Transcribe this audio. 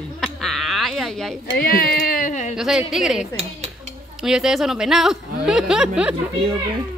Ay, ay, ay. Ella es el Yo soy el tigre. Y ustedes son los venados. A ver, haceme el crujido, pues.